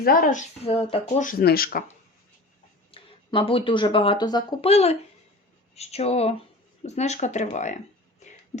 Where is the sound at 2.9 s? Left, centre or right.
Left.